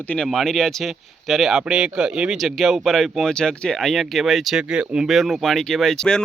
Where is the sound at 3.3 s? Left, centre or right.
Centre.